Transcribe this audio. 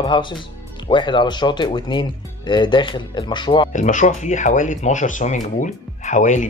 Houses، واحد على الشاطئ واثنين داخل المشروع. المشروع فيه حوالي 12 swimming pool، حوالي.